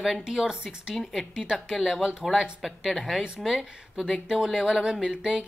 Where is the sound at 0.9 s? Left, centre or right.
Centre.